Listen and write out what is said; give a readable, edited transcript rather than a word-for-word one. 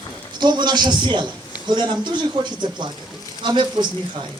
В тому наша сила, коли нам дуже хочеться плакати, а ми посміхаємося.